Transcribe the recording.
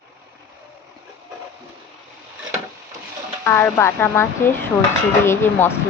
আর বাটা মাছের সর্ষে দিয়ে যে মশলা।